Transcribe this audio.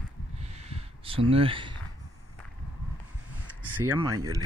Så nu ser man ju.